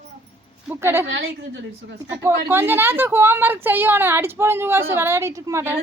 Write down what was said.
Book எடு. வேலைக்கு சொல்லி சுகாஸ். கொஞ்ச நேரத்துக்கு ஹோம் ஒர்க் செய்யணும். அடிச்சு போடும் சுகாஸ், விளையாடிட்டு இருக்க மாட்டேன்.